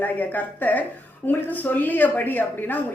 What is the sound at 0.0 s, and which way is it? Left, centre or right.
Speech, left.